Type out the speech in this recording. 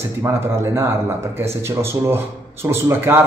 Settimana per allenarla, perché se ce l'ho solo sulla carta.